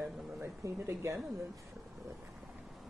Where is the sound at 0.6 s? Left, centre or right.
Right.